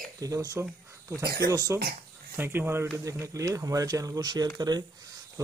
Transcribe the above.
ठीक है दोस्तों, तो thank you दोस्तों, thank you हमारा वीडियो देखने के लिए। हमारे चैनल को शेयर करें।